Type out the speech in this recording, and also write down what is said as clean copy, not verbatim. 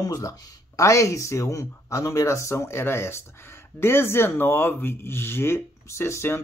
Vamos lá. A RC1, a numeração era esta: 19G61.